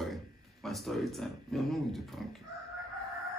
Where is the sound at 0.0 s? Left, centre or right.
Centre.